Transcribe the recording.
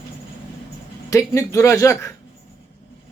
Teknik duracak.